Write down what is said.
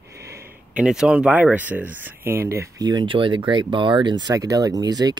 And it's on viruses. And if you enjoy the Great Bard and psychedelic music